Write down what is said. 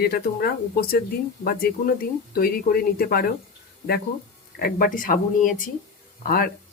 এটা তোমরা উপোসের দিন বা যে কোনো দিন তৈরি করে নিতে পারো। দেখো, এক বাটি সাবু নিয়েছি আর